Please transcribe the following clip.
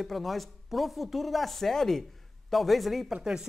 Para nós pro futuro da série. Talvez ali para terceira.